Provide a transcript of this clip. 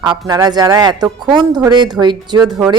আপনারা যারা এতক্ষণ ধরে ধৈর্য ধরে।